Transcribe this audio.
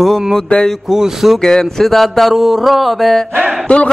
Mudday kuu sugeen sida daruuroobe.